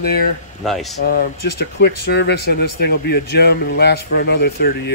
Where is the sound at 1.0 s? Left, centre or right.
Left.